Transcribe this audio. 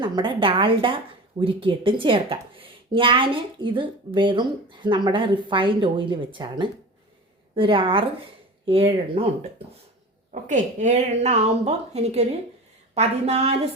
നമ്മുടെ ഡാൽഡ ഉരുക്കിയിട്ടും ചേർക്കാം. ഞാൻ ഇത് വെറും നമ്മുടെ റിഫൈൻഡ് ഓയിൽ വെച്ചാണ്. ഇതൊരു 6-7 എണ്ണം ഉണ്ട്. ഓക്കെ, 7 എണ്ണം ആകുമ്പോൾ എനിക്കൊരു 14.